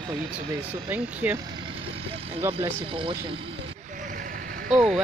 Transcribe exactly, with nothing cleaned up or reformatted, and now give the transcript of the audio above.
For you today. So thank you and God bless you for watching. Oh.